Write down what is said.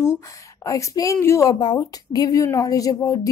To explain you about, give you knowledge about.